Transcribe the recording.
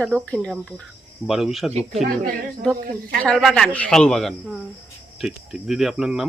দক্ষিণ রামপুর। বারোবিশা দক্ষিণ দক্ষিণ শালবাগান। শালবাগান। ঠিক ঠিক। দিদি, আপনার নাম?